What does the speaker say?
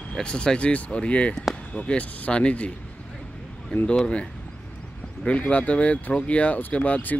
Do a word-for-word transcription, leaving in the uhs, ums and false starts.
Exercises. और ये मुकेश साहनी जी इंदौर में ड्रिल कराते हुए थ्रो किया, उसके बाद।